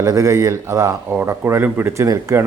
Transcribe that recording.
വലത് കൈയിൽ അതാ ഓടക്കുഴലും പിടിച്ച് നിൽക്കുകയാണ്.